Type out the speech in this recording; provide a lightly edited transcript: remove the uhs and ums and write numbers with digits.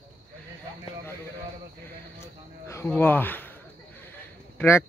वाह, ट्रैक।